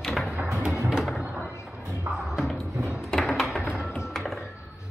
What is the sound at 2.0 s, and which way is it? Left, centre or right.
Music, centre.